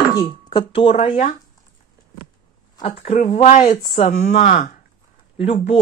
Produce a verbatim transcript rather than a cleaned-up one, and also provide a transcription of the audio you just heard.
Которая открывается на любой.